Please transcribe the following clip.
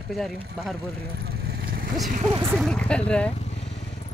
पे जा रही हूँ, बाहर बोल रही हूँ, कुछ भी मुँह से निकल रहा है।